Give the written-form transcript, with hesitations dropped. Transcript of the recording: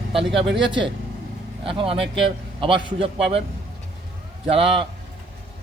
তালিকা বেরিয়েছে, এখন অনেকের আবার সুযোগ পাবেন যারা।